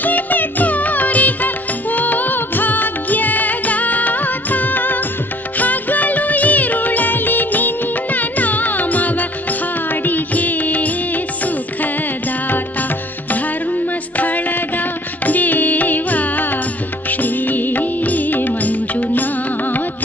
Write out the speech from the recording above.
ಮಹಿಮೆ ತೋರಿಹ ಓ ಭಾಗ್ಯದಾತ. ಹಗಲು ಇರುಳಲಿ ನಿನ್ನ ನಾಮವ ಹಾಡಿಹೇ ಸುಖದಾತ. ಧರ್ಮಸ್ಥಳದ ದೇವ ಶ್ರೀ ಮಂಜುನಾಥ.